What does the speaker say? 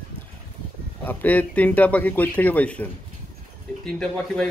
আপনি তিনটা পাখি কই থেকে পাইছেন? এই তিনটা পাখি ভাই।